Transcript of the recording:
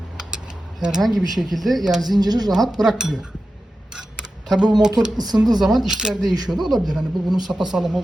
Herhangi bir şekilde yani zinciri rahat bırakmıyor. Tabi bu motor ısındığı zaman işler değişiyor da olabilir. Hani bunun sapasağlam.